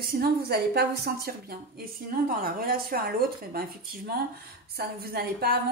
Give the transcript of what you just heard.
Sinon, vous n'allez pas vous sentir bien. Et sinon, dans la relation à l'autre, eh ben, effectivement, ça, vous n'allez pas avancer.